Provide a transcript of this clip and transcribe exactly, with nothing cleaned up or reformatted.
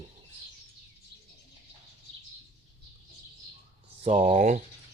สอง